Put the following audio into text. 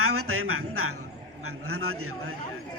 Wuov deix mangc mv ndaangc, mangc hnangv nor njiec mbuo njiec.